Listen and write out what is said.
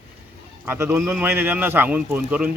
आता 2-2 महिने त्यांना सांगून फोन करून.